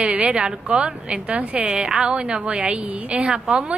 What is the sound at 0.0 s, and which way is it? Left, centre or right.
A woman's voice, right.